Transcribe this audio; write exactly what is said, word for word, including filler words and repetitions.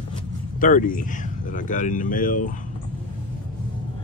thirty that I got in the mail.